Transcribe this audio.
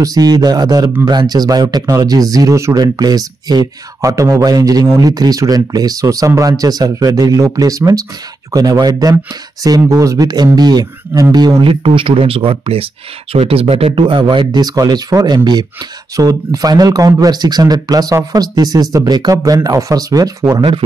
See the other branches, biotechnology 0 student place, automobile engineering only 3 student place. So some branches have very low placements, you can avoid them. Same goes with MBA. MBA only 2 students got placed. So it is better to avoid this college for MBA. So final count were 600 plus offers. This is the breakup when offers were 450.